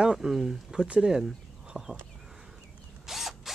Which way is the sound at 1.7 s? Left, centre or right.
Centre.